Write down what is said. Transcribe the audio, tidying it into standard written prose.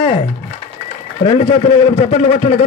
రెండు చేతులు కలిపి చప్పట్లు కొట్టండి.